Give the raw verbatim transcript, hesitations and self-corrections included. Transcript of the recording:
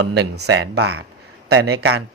หนึ่งแสนบาท แต่ในการ